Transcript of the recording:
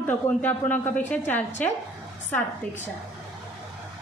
कोणत्या अपूर्णांकापेक्षा? 4/7पेक्षा.